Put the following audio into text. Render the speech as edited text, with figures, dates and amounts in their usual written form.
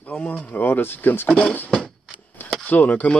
Ja, das sieht ganz gut aus. So, dann können wir